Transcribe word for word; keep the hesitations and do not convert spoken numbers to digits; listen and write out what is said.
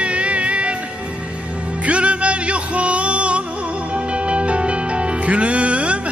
Gülüm el yuxunu, gülüm.